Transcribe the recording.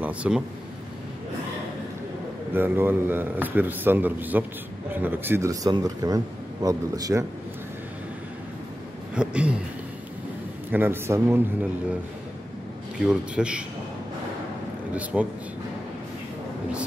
العاصمة. ده اللي هو ال as per standard بالظبط، إحنا exceed ال standard كمان بعض الأشياء. هنا السالمون، هنا ال cured fish، ال smoked.